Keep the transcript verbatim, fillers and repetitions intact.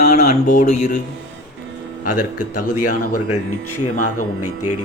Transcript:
அன்போடு இரு. அதற்கு தகுதியானவர்கள் நிச்சயமாக உன்னை தேடி.